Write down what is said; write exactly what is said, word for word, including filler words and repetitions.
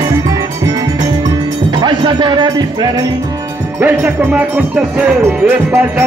Mas agora é diferente, veja como aconteceu. Meu pai já